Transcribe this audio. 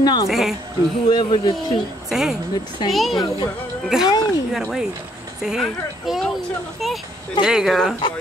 Say hey. And whoever the two. Say hey. The same thing. You gotta wait. Say hey. There you go.